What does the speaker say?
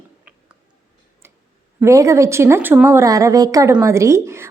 வேக வச்சுன்னா சும்மா ஒரு அரை வேக்காடு மாதிரி.